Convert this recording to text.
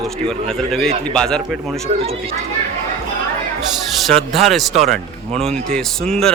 गोष्टीवर नजर ठेवूया. इथली बाजारपेठ म्हणू शकतो छोटी. श्रद्धा रेस्टॉरंट म्हणून इथे सुंदर.